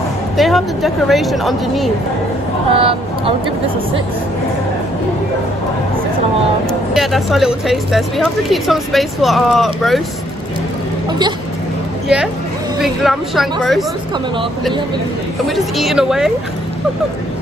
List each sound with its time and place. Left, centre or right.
0.4 s speech: centre
2.7 s speech: centre
6.7 s speech: centre
11.1 s speech: centre
12.8 s speech: centre
15.4 s speech: centre